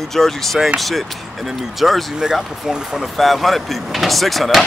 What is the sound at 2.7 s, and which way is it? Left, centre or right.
Speech, centre.